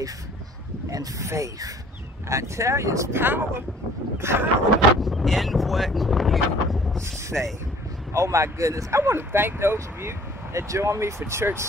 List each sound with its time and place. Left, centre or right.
0.8 s speech: right
3.2 s speech: right
5.0 s speech: centre
8.1 s speech: right
9.0 s speech: right